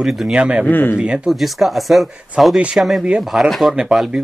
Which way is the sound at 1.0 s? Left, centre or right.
Centre.